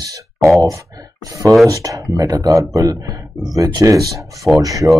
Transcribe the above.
Of first metacarpal, which is for sure.